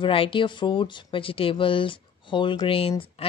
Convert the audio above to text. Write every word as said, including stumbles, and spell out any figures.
Variety of fruits, vegetables, whole grains.